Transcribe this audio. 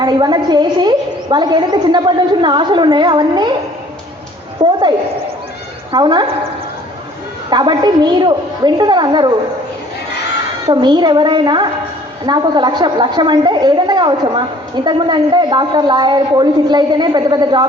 ఇవన్నీ చేసి వాళ్ళకి ఏదైతే చిన్నప్పటి నుంచి ఉన్న ఆశలు ఉన్నాయో అవన్నీ పోతాయి, అవునా? కాబట్టి మీరు వింటున్నారు అందరూ. సో మీరు ఎవరైనా నాకు ఒక లక్ష్యం, లక్ష్యం అంటే ఏదైనా కావచ్చమ్మా. ఇంతకుముందు అంటే doctor, lawyer, police ఇట్లయితేనే పెద్ద పెద్ద జాబ్.